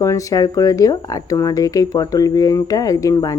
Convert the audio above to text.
Share করে দিও। আর তোমাদেরকে এই পটল বিরিয়ানিটা একদিন বানিয়ে।